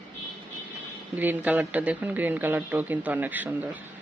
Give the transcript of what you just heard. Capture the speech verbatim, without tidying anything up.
Green কালারটা দেখুন, green কালারটাও কিন্তু অনেক সুন্দর।